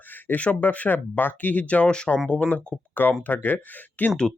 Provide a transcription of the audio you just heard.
এসব ব্যবসায় বাকি যাওয়ার সম্ভাবনা খুব কম থাকে, কিন্তু।